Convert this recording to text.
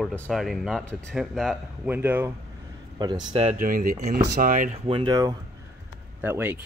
We're deciding not to tint that window, but instead doing the inside window. That way it